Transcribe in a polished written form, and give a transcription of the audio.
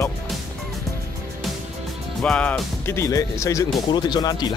Và cái tỷ lệ xây dựng của khu đô thị Xuân An chỉ là